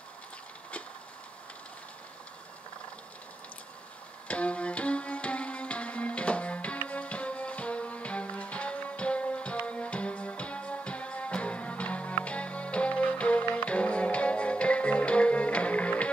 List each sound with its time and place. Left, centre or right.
4.3 s music: left